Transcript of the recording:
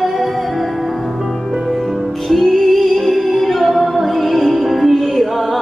黄色いピア。